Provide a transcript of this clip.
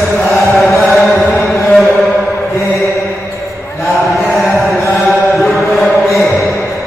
A la jornada 25 de la Primera Nacional, Grupo E.